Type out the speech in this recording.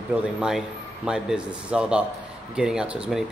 Building my business. It's all about getting out to as many